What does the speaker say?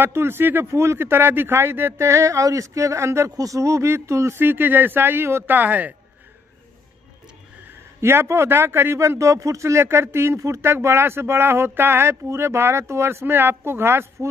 तुलसी के फूल की तरह दिखाई देते हैं और इसके अंदर खुशबू भी तुलसी के जैसा ही होता है। यह पौधा करीबन 2 फुट से लेकर 3 फुट तक बड़ा से बड़ा होता है। पूरे भारतवर्ष में आपको घास फूस।